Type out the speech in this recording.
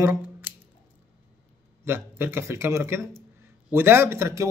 ده بيركب في الكاميرا كده، وده بتركبه.